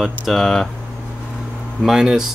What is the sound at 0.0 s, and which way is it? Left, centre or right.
Speech, centre.